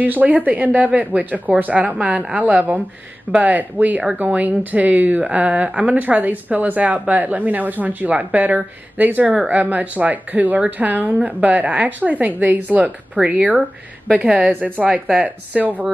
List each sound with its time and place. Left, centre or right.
0.0 s speech: right
13.1 s speech: right